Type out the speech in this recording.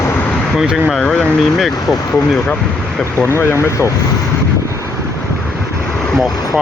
เมืองเชียงใหม่ก็ยังมีเมฆปกคลุมอยู่ครับ แต่ฝนก็ยังไม่ตก หมอกควัน